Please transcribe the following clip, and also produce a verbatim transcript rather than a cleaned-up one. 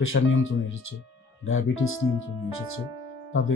Pressure নিয়ন্ত্রণে এসেছে, diabetes নিয়ন্ত্রণে এসেছে, তাদের।